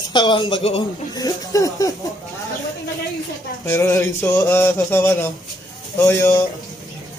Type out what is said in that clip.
Sawang bagoong. Mayroon na rin sasawa, no? Toyo.